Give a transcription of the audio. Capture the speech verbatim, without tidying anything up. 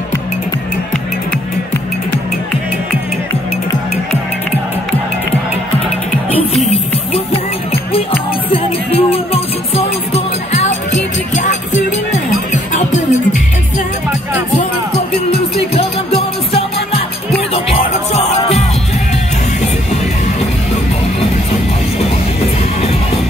Okay, we're back. We all set through emotion, souls going out. Keep the cat to the left. I'll bend and snap and turn it fucking loose because I'm gonna start my night with a Molotov.